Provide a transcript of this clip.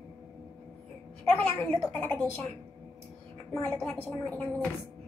Pero kailangan luto talaga din siya. Mga luto natin siya ng mga ilang minutes.